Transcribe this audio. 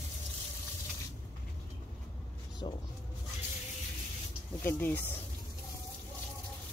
So, look at this.